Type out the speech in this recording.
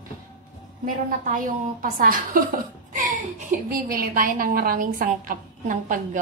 Meron na tayong pasahod. Bibili tayo ng maraming sangkap ng paggawa.